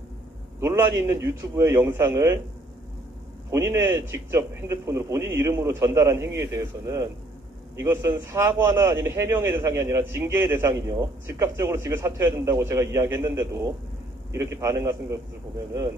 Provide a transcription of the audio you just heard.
논란이 있는 유튜브의 영상을 본인의 직접 핸드폰으로 본인 이름으로 전달한 행위에 대해서는 이것은 사과나 아니면 해명의 대상이 아니라 징계의 대상이며 즉각적으로 직을 사퇴해야 된다고 제가 이야기했는데도 이렇게 반응하신 것을 보면은.